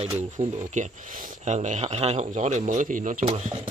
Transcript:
Đầy đủ full điều kiện. Hàng này hai họng gió đời mới thì nói chung là.